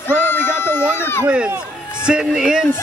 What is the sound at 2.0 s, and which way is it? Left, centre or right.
Speech, centre.